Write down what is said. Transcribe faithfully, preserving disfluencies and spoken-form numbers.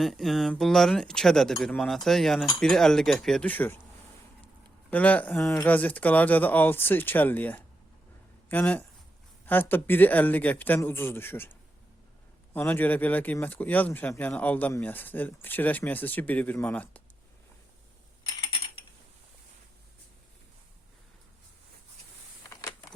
Bunların iki ədədi bir manata, yəni biri əlli qəpiyə düşür. Belə rozetkalar da altısı iki əlliyə. Yəni hətta biri əlli qəpikdən ucuz düşür. Ona görə belə qiymət yazmışam, yəni aldanmayasınız. Fikirləşməyəsiniz ki, biri bir manatdır.